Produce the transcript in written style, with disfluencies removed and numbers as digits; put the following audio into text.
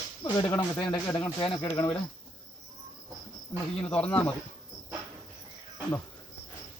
നമുക്ക് എടുക്കണം, തേൻ എടുക്കണം, തേനൊക്കെ എടുക്കണമെങ്കിൽ നമുക്കിങ്ങനെ തുറന്നാൽ മതി. കണ്ടോ?